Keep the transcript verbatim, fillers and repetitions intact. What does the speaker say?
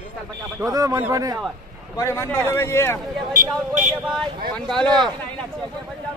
તો તો મનભાને. મનભા. મનભા.